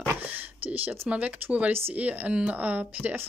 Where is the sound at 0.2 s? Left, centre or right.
Right.